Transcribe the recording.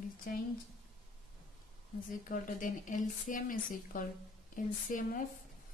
Change is equal to, then LCM is equal LCM of.